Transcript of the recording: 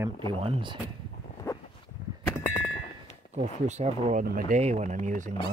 Empty ones. Go through several of them a day when I'm using